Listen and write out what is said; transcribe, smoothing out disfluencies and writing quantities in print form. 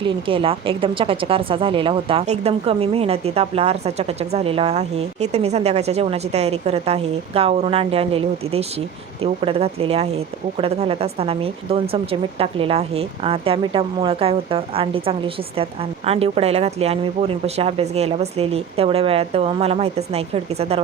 Clean केला. एकदम चकाचक आरसा झालेला होता. एकदम कमी मेहनतीत आपला आरसा चकाचक झालेला आहे. इथं मी संध्याकाळच्या जेवणाची तयारी करत आहे. गावावरून अंडे आणलेली होती देशी, ती उकडत घातलेली आहेत. उकडत घालत असताना मी 2 चमचे मीठ टाकलेलं आहे. त्या मिठामुळं काय होतं, अंडी चांगली शिजतात. आणि अंडी उकडायला घातली आणि मी पोरींपाशी अभ्यास घ्यायला बसलेली. तेवढ्या वेळात मला माहीतच नाही खिडकीचा दरवाजा.